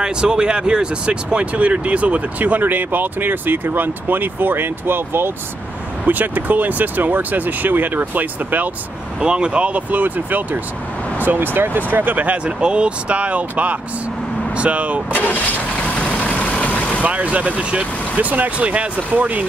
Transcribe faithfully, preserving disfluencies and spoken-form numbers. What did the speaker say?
All right, so what we have here is a six point two liter diesel with a two hundred amp alternator, so you can run twenty-four and twelve volts. We checked the cooling system, it works as it should. We had to replace the belts along with all the fluids and filters. So when we start this truck up, it has an old style box. So it fires up as it should. This one actually has the forty